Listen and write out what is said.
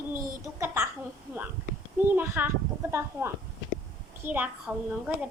มีตุ๊กตาห่วงนี่นะคะ ตุ๊กตาห่วง ที่รักของน้องก็จะ